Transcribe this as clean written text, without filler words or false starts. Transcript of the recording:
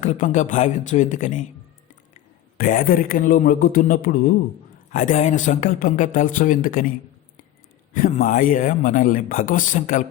సంకల్పంగా భావించవెందుకని? పేదరికంలో మగ్గుతున్నప్పుడు అది ఆయన సంకల్పంగా తలచవెందుకని? మాయ మనల్ని భగవత్ సంకల్పం.